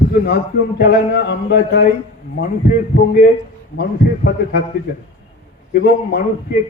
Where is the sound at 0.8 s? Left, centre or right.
Left.